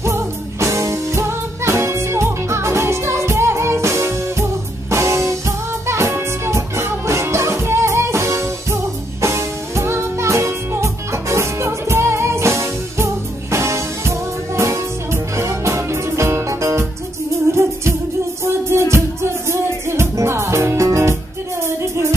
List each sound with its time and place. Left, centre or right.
0.0 s music: right
18.4 s music: right